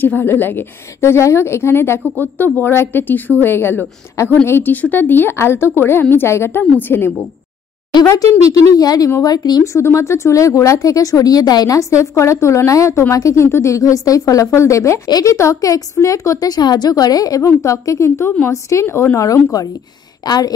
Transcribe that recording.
ভালো লাগে। তো যাই হোক, এখানে দেখো কত বড় একটা টিস্যু হয়ে গেল। এখন এই টিস্যুটা দিয়ে আলতো করে আমি জায়গাটা মুছে নেব। এভারটিন bikini hair remover cream শুধুমাত্র চুলের গোড়া থেকে সরিয়ে দেয় না, সেভ করার তুলনায় তোমাকে কিন্তু দীর্ঘস্থায়ী ফলাফল দেবে। এটি ত্বককে এক্সফোলিয়েট করতে সাহায্য করে এবং ত্বককে কিন্তু মসৃণ ও নরম করে। আর